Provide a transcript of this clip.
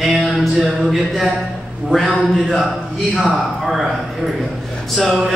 And we'll get that rounded up. Yeehaw. All right, here we go. So.